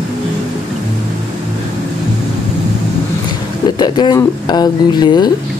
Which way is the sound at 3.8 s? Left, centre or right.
Centre.